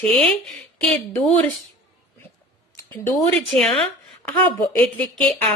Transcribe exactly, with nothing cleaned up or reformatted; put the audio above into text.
છે કે દૂર દૂર જ્યાં આભ એટલે કે.